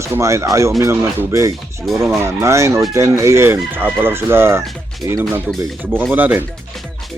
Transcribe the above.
Kumain, ayaw uminom ng tubig. Siguro mga 9 or 10 a.m. Tsaka pa lang sila iinom ng tubig. Subukan po natin.